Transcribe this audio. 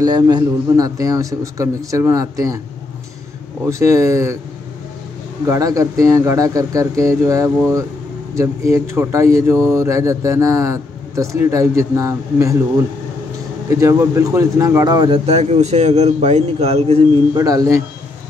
महलूल बनाते हैं, उसे उसका मिक्सचर बनाते हैं, उसे गाढ़ा करते हैं। गाढ़ा कर कर के जो है वो जब एक छोटा ये जो रह जाता है ना तसली टाइप जितना महलूल, कि जब वो बिल्कुल इतना गाढ़ा हो जाता है कि उसे अगर बाहर निकाल के ज़मीन पर डालें।